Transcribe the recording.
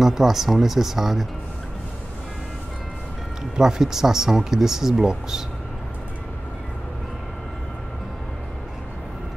A tração necessária para a fixação aqui desses blocos.